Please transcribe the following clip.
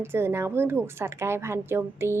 เจ๋อหนังเพิ่งถูกสัตว์กลายพันธุ์โจมตี